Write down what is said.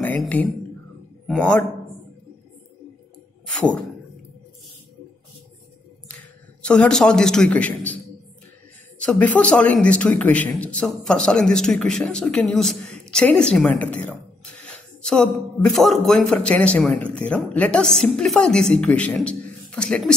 19 mod 4. So we have to solve these two equations. So before solving these two equations, so for solving these two equations, we can use Chinese remainder theorem. So before going for Chinese remainder theorem, let us simplify these equations. First, let me